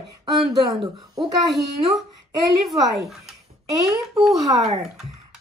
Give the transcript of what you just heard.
Andando o carrinho, ele vai empurrar.